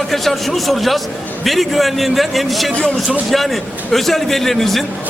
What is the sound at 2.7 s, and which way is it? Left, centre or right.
Speech, left.